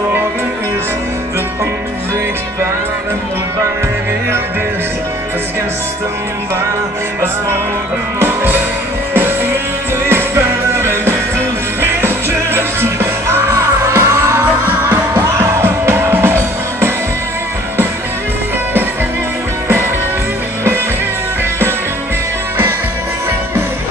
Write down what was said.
Morgen ist, wird unsichtbar, wenn du bei mir bist. Was gestern war, was morgen ist, unsichtbar, wenn du mich küsst.